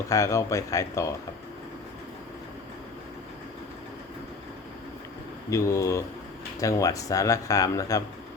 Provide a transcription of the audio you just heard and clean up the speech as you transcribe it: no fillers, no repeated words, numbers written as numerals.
ค้าก็เอาไปขายต่อครับ อยู่จังหวัดสารคามนะครับ